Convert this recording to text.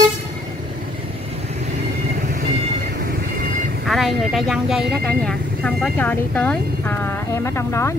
Ở đây người ta giăng dây đó cả nhà, không có cho đi tới. Em ở trong đó.